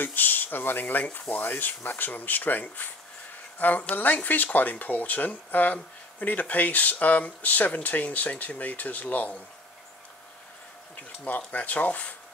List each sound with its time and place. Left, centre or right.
0.0 s speech: left
11.0 s speech: left